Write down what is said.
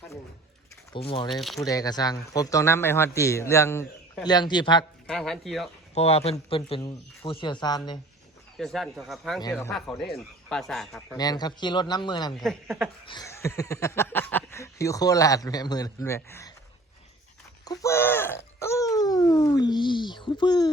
ผมบอกเลยผู้ใดก็สั่งผมต้องนำไอ้ฮอตตี้เรื่องที่พัก หาสถานที่เนาะ เพราะว่าเพิ่นเป็นผู้เชี่ยวชาญเด้ เชี่ยวชาญครับห้างเที่ยวกับภาคเขาเนี่ยปราสาทครับ แม่นครับขี่รถน้ำมือนั่นครับ อยู่โคราชแม่มือนั่นแม่คูเปอร์โอ้ยคูเปอร์